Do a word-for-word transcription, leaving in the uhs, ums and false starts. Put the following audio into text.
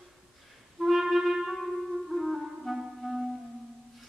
(no speech)